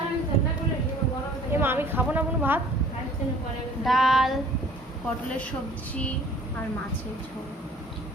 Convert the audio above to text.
এমা, আমি খাবো না কোনো ভাত। ডাল, পটলের সবজি আর মাছের ঝোল।